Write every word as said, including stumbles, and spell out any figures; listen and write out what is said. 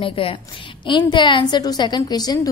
ગયા. In their answer to second question.